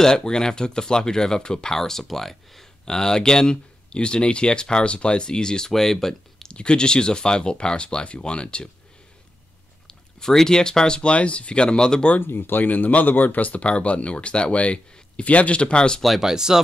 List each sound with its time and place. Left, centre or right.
0.0 s speech: centre
2.8 s speech: centre
5.7 s speech: centre
6.5 s speech: left
9.8 s speech: centre
12.2 s speech: left
16.2 s speech: centre